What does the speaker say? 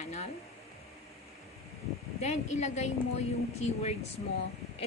Then, ilagay mo yung keywords mo.